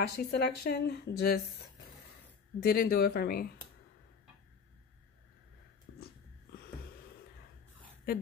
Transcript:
Selection just didn't do it for me. It